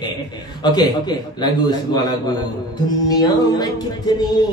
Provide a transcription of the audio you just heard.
Okey, lagu sebuah lagu Dunia Mein Kitni.